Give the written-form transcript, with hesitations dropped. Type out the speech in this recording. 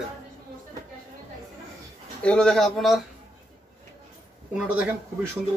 এগুলো দেখেন আপনার ওনাটা দেখেন খুবই সুন্দর।